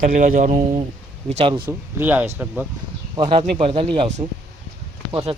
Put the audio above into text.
લેવા જવાનું વિચારું છું, લઈ આવીશ લગભગ. વરસાદ નહીં પડતા લઈ આવશું. વરસાદ.